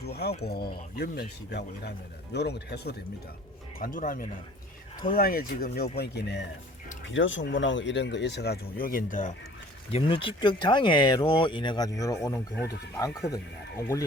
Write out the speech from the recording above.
관주하고 엽면 시비하고 이러면은 요런 게 해소됩니다. 관주를 하면은 토양에 지금 요 보니까 비료 성분하고 이런 거 있어가지고 여기 이제 염류 집적 장애로 인해 가지고 요런 오는 경우도 많거든요. 옹골리.